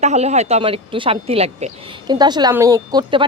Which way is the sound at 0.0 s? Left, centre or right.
Right.